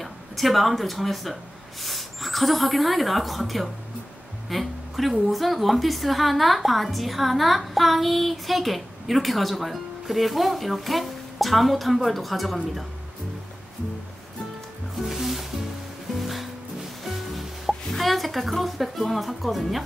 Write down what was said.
제 마음대로 정했어요. 가져가긴 하는 게 나을 것 같아요. 네. 그리고 옷은 원피스 하나, 바지 하나, 상의 3개 이렇게 가져가요. 그리고 이렇게 잠옷 한 벌도 가져갑니다. 하얀 색깔 크로스백도 하나 샀거든요.